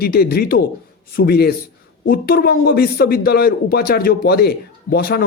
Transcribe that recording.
ধৃত সুবীরেশ। উত্তরবঙ্গ বিশ্ববিদ্যালয়ের উপাচার্য পদে বসানো।